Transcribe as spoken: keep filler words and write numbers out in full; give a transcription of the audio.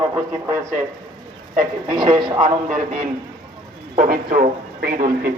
উপস্থিত হয়েছে এক বিশেষ আনন্দের দিন, পবিত্র ঈদ উল ফিতর।